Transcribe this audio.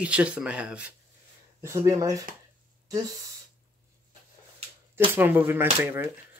Each system I have. This will be my... This one will be my favorite.